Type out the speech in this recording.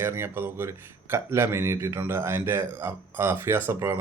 ഇറങ്ങിയപ്പോൾ നമുക്കൊരു കട്ല മീൻ കിട്ടിയിട്ടുണ്ട്. അതിന്റെ അഭ്യാസ പ്രകടനം.